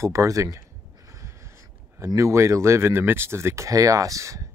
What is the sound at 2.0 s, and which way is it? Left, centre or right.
Speech, right.